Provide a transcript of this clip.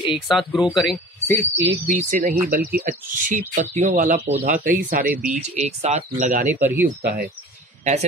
एक साथ ग्रो करें। सिर्फ एक बीज से नहीं बल्कि अच्छी पत्तियों वाला पौधा कई सारे बीज एक साथ लगाने पर ही उगता है। ऐसे।